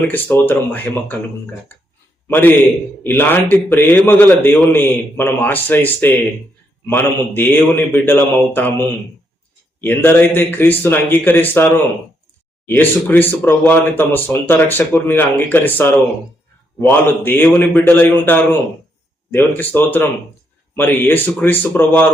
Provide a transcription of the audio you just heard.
దేవునికి స్తోత్రం, మహిమ కలుగును గాక. మరి ఇలాంటి ప్రేమ గల దేవుణ్ణి మనం ఆశ్రయిస్తే మనము దేవుని బిడ్డలం అవుతాము. ఎందరైతే క్రీస్తుని అంగీకరిస్తారో, యేసుక్రీస్తు ప్రభువారిని తమ సొంత రక్షకునిగా అంగీకరిస్తారో వాళ్ళు దేవుని బిడ్డలై ఉంటారు. దేవునికి స్తోత్రం. మరి యేసుక్రీస్తు ప్రభువారు.